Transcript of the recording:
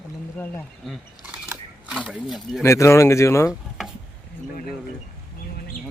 எத்தனை வணங்க ஜீவனம்?